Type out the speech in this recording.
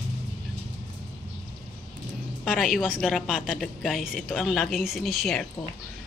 Para iwas garapata guys, ito ang laging sinishare ko.